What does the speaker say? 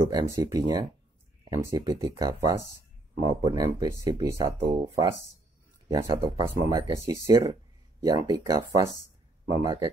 MCB-nya, MCB 3 fas maupun MCB 1 fas. Yang satu fas memakai sisir, yang 3 fas memakai.